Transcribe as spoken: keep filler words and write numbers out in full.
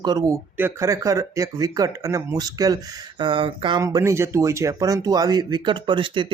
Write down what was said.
કરવું તે ખરેખર એક વિકટ અને મુશ્કેલ કામ બની જતું હોય છે. પરંતુ આવી વિકટ પરિસ્થિતિ.